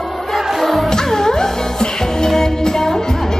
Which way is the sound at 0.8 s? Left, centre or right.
Centre.